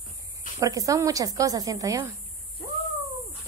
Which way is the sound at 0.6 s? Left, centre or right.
Centre.